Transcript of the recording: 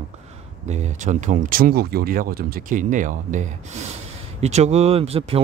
네, 전통 중국 요리라고 좀 적혀 있네요. 네. 이쪽은 무슨 병.